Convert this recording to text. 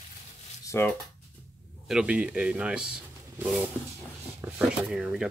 So it'll be a nice little refresher here. We got